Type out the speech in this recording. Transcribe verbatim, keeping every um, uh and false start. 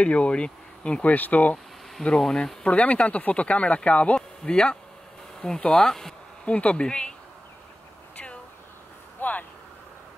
In questo drone. Proviamo intanto fotocamera cavo, via, punto A, punto B. Three, two, one.